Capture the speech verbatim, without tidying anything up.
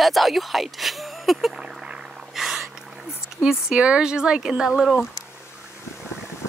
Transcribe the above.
That's how you hide. Can you see her? She's like in that little...